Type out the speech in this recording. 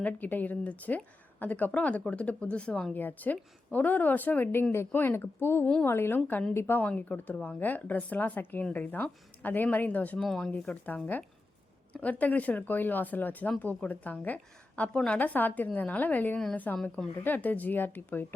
கிட்ட இருந்துச்சு. அதுக்கப்புறம் அதை கொடுத்துட்டு புதுசு வாங்கியாச்சு. ஒரு ஒரு வருஷம் வெட்டிங் டேக்கும் எனக்கு பூவும் வளையலும் கண்டிப்பாக வாங்கி கொடுத்துருவாங்க. ட்ரெஸ்லாம் செகண்டரி தான். அதே மாதிரி இந்த வருஷமும் வாங்கி கொடுத்தாங்க. விருத்தகிரீஸ்வரர் கோயில் வாசலில் வச்சு தான் பூ கொடுத்தாங்க. அப்போது நட சாத்திருந்ததுனால வெளியில் நின்று சாமி கும்பிட்டுட்டு அடுத்து ஜிஆர்டி போயிட்டோம்.